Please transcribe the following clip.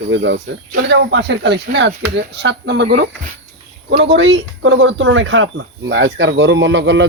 সুবিধা আছে। চলে যাবো পাশের কালেকশনে। আজকের 7 নম্বর গরু, কোনো গরুই কোনো গরুর তুলনায় খারাপ না। আজকার গরু মনে করলো।